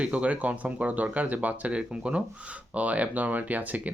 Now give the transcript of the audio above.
Eco করে confirm করা দরকার যে বাচ্চার এরকম কোনো অ্যাবনর্মালিটি আছে কিনা।